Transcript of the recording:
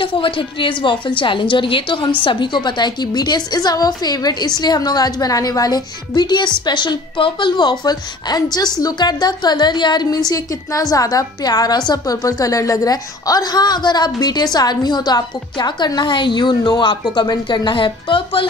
Of our 30 days waffle challenge. और ये तो हम सभी को पता है कि BTS is our favourite, इसलिए हम लोग आज बनाने वाले BTS special purple waffle. And just look at the colour यार, मीन्स ये कितना ज़्यादा प्यारा सा पर्पल कलर लग रहा है। और हाँ, अगर आप BTS army हो तो आपको क्या करना है, you know, आपको कमेंट करना है पर्पल।